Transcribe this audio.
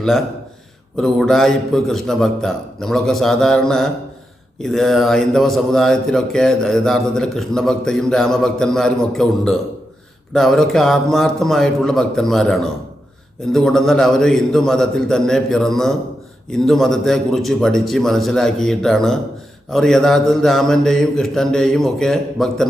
ഒരു ഉഡായിപ്പ് കൃഷ്ണഭക്ത. നമ്മളൊക്കെ സാധാരണ ഇത് ഹൈന്ദവ സമുദായത്തിലൊക്കെ യഥാർത്ഥത്തിൽ കൃഷ്ണഭക്തയും രാമഭക്തന്മാരും ഒക്കെ ഉണ്ട്. പക്ഷെ അവരൊക്കെ ആത്മാർത്ഥമായിട്ടുള്ള ഭക്തന്മാരാണ്. എന്തുകൊണ്ടെന്നാൽ അവർ ഹിന്ദു മതത്തിൽ തന്നെ പിറന്ന് ഹിന്ദു മതത്തെക്കുറിച്ച് പഠിച്ച് മനസ്സിലാക്കിയിട്ടാണ് അവർ യഥാർത്ഥത്തിൽ രാമന്റെയും കൃഷ്ണന്റെയും ഒക്കെ ഭക്തന്മാർ.